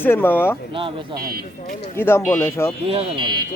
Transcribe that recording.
বাবা? না, বেচা হয়নি। কি দাম বলে সব? 2000 বলে।